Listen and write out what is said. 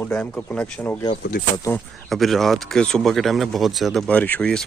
Dam का connection हो गया, आपको दिखाता हूँ। अभी रात के सुबह के टाइम में बहुत ज़्यादा बारिश हुई है।